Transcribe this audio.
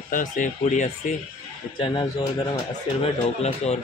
Save पूड़ी 80, चना 100 रुपये, 80 रुपये, ढोकला 100।